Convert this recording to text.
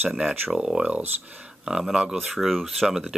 Natural oils. And I'll go through some of the